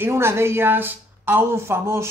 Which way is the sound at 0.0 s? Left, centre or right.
Right.